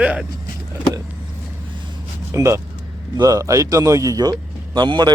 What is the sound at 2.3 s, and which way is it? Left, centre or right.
Speech, right.